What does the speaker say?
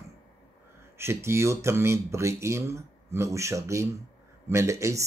שתהיו תמיד בריאים, מאושרים, מלאי.